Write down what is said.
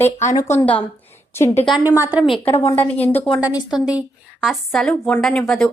అనుకుందాం. చింటుగాన్ని మాత్రం ఎక్కడ ఎందుకు ఉండనిస్తుంది? అస్సలు ఉండనివ్వదు.